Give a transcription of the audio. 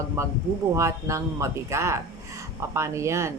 Magbubuhat ng mabigat. Paano yan?